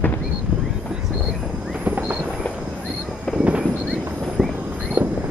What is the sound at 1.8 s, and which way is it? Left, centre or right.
Train, right.